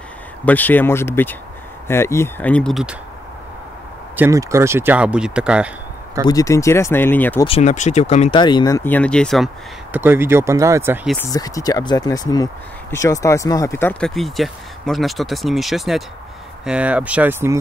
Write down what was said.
Большие, может быть, и они будут тянуть, короче, тяга будет такая. Будет интересно или нет? В общем, напишите в комментарии, я надеюсь, вам такое видео понравится. Если захотите, обязательно сниму. Еще осталось много петард, как видите. Можно что-то с ними еще снять. Обещаю, сниму.